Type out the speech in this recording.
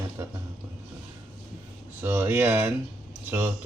So, ayan. So,